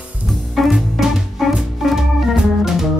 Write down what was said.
(no speech)